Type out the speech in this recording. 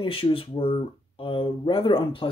Issues were rather unpleasant.